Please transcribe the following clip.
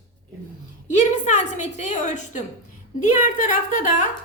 20 santimetreyi ölçtüm. Diğer tarafta da